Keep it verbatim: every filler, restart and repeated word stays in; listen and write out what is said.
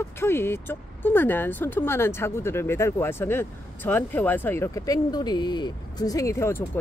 켜이 조그만한 손톱만한 자구들을 매달고 와서는 저한테 와서 이렇게 뺑돌이 군생이 되어줬고.